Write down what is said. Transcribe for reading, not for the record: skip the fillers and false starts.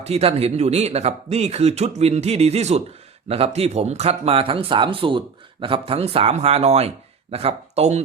ที่ท่านเห็นอยู่นี้นะครับนี่คือชุดวินที่ดีที่สุดนะครับที่ผมคัดมาทั้ง 3 สูตรนะครับทั้ง 3 ฮานอยนะครับตรง